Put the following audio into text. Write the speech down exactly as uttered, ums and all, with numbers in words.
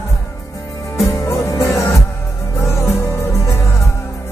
עוד מעט, עוד מעט.